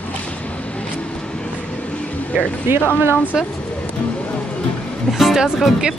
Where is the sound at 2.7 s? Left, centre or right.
Right.